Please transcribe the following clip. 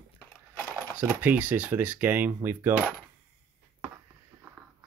So the pieces for this game, we've got